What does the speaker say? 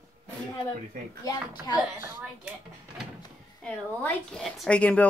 What do you think? We have a couch. Good. I like it. I like it. Are you going to be able